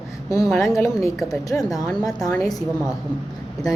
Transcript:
மும்மலங்களும் நீக்கப்பெற்று அந்த ஆன்மா தானே சிவமாகும். இதான்.